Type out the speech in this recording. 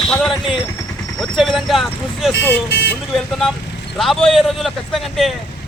పదవులన్నీ వచ్చే విధంగా కృషి చేస్తూ ముందుకు వెళ్తున్నాం. రాబోయే రోజుల్లో ఖచ్చితంగా అంటే.